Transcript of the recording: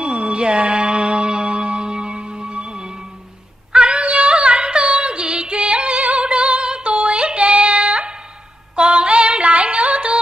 Vàng. Anh nhớ anh thương vì chuyện yêu đương tuổi trẻ, còn em lại nhớ thương.